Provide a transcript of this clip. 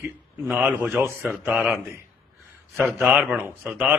کہ نال ہو جاؤ سرداراں دے، سردار بنو، سردار۔